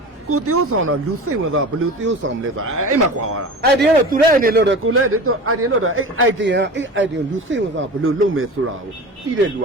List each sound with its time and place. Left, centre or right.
0.3 s a man's voice: right
3.6 s a man's voice: right